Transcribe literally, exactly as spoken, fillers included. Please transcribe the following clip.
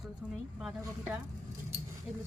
প্রথমেই বাঁধাকপিটা এগুলো।